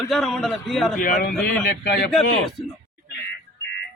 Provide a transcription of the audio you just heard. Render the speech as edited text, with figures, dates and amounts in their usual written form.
కొల్చారం మండల బీఆర్ఎస్ లెక్క చెప్పు. చేస్తున్నాం.